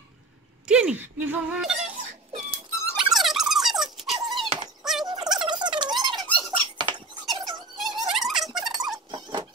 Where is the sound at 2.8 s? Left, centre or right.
Centre.